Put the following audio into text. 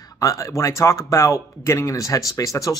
When I talk about getting in his headspace, that's also